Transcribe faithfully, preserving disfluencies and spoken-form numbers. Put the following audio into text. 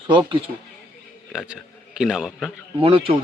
সব কিছু। আচ্ছা, কি নাম আপনার? মনোজ চৌধুরী।